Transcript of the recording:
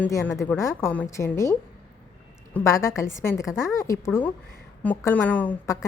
అన్నది కూడా కామెంట్ చేయండి. బాగా కలిసిపోయింది కదా. ఇప్పుడు ముక్కలు మనం పక్కన.